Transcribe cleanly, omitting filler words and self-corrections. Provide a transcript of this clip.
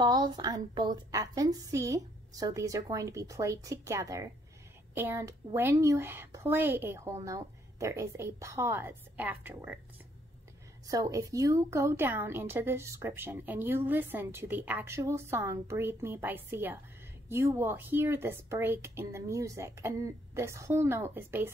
Falls on both F and C, so these are going to be played together. And when you play a whole note, there is a pause afterwards. So if you go down into the description and you listen to the actual song Breathe Me by Sia, you will hear this break in the music. And this whole note is based